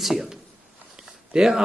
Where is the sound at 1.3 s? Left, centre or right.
Centre.